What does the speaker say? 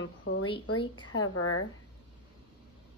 Completely cover.